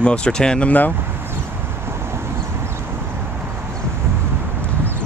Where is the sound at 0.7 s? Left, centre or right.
Left.